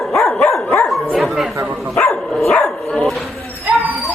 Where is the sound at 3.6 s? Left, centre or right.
Right.